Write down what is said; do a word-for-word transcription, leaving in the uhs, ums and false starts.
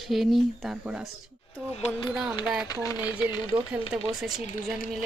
খেয়ে নিই, তারপর আসছি। তো বন্ধুরা, আমরা এখন এই যে লুডো খেলতে বসেছি দুজন মিলে।